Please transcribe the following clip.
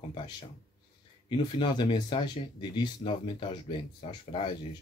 Compaixão. E no final da mensagem, dirige-se novamente aos doentes, aos frágeis,